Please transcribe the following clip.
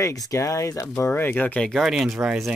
Breaks, guys. Breaks. Okay, Guardians Rising.